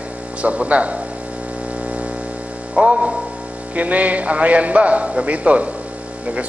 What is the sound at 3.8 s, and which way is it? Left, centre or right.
A man's voice, right.